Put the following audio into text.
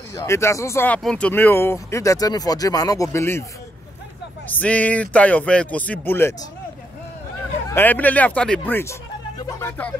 It has also happened to me. Oh, if they tell me for dream, I not go believe. See tire vehicle, see bullet. Immediately after the bridge.